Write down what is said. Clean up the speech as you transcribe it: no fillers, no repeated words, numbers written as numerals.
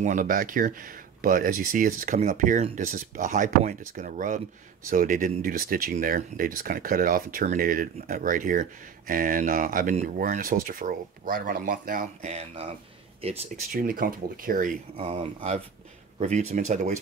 On the back here, but as you see, it's coming up here. This is a high point that's going to rub, so they didn't do the stitching there. They just kind of cut it off and terminated it right here. And I've been wearing this holster for right around a month now, and it's extremely comfortable to carry. I've reviewed some inside the waist.